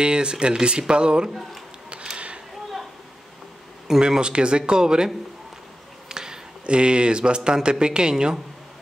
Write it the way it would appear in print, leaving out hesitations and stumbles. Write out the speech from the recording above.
Es el disipador. Vemos que es de cobre, es bastante pequeño.